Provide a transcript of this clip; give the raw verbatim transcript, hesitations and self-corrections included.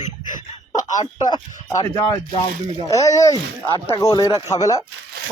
আটটা আট- যাও যাও তুমি যাও। এই এই আটটা গোল এরা খাবে না।